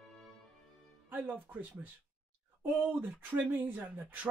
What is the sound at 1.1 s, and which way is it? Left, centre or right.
Speech, right.